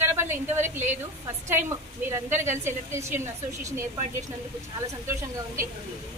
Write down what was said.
వికారాబాద్లో ఇంతవరకు లేదు. First time మీరందరూ కలిసి ఎలక్ట్రీషియన్ అసోసియేషన్ ఏర్పాటు చేసినందుకు చాలా సంతోషంగా ఉంది.